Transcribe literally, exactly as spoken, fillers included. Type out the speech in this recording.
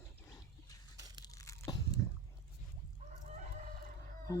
Ang